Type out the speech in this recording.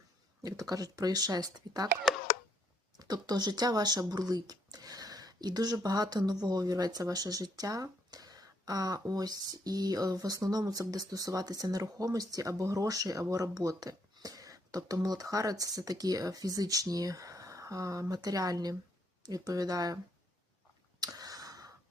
як то кажуть, происшествий, так? Тобто життя ваше бурлить. І дуже багато нового вірветься в ваше життя. Ось, і в основному це буде стосуватися нерухомості або грошей, або роботи. Тобто Муладхара — це такі фізичні, матеріальні відповідає.